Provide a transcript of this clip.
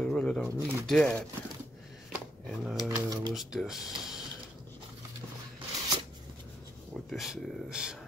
Really don't need that. And what's this? What this is?